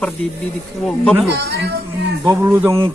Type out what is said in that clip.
प्रदीप भी दिखे, वो बबलू। बबलू तो।